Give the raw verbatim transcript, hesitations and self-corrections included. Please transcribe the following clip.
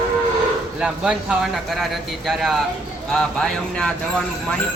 એટલે આમ બંધ થવાના કરાર હતી, ત્યારે આ આ ભાઈ અમને આ દવાનું માહિતી.